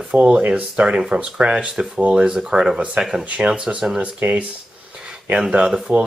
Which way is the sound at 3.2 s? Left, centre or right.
Right.